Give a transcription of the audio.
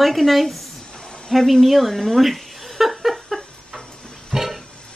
Like a nice heavy meal in the morning.